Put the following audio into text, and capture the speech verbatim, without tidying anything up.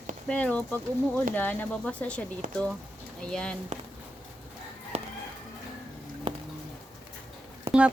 Pero pag umuulan, nababasa siya dito. Ayan. Nga.